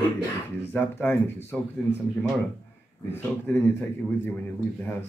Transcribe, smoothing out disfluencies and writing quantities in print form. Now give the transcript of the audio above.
If you zapped in, if you soaked in some Gemara, if you soaked it in, you take it with you when you leave the house.